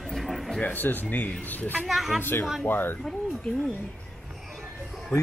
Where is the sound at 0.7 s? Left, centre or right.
Left.